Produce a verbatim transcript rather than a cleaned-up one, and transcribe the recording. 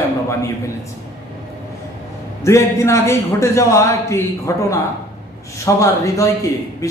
আমরা বানিয়ে ফেলেছি। দুই একদিন আগেই ঘটে যাওয়া একটি ঘটনা সবার হৃদয়কে।